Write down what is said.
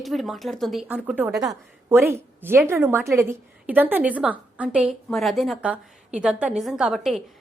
వీడు మాట్లాడుతుంది అనుకుంటూ ఉండగా, ఒరేయ్ ఏంట్రా నువ్వు మాట్లాడేది, ఇదంతా నిజమా అంటే, మరి అదేనక్క, ఇదంతా నిజం కాబట్టే.